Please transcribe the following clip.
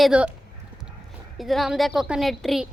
ಇದು ನಮ್ಮದೇ coconut tree.